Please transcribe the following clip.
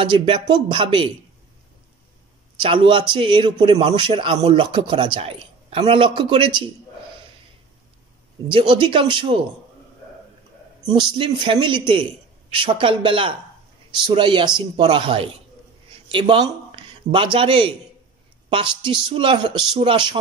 সমাজে ব্যাপকভাবে চালু আছে, এর উপরে মানুষের আমল লক্ষ্য করা যায়। আমরা লক্ষ্য করেছি যে অধিকাংশ মুসলিম ফ্যামিলিতে সকালবেলা সূরা ইয়াসিন পড়া হয় এবং বাজারে 5টি সূরা।